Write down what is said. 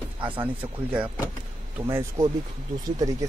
आसानी से खुल जाए आपका। तो मैं इसको अभी दूसरी तरीके।